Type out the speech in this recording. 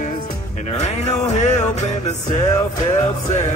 And there ain't no help in the self-help.